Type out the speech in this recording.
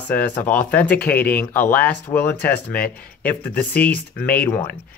Of authenticating a last will and testament if the deceased made one.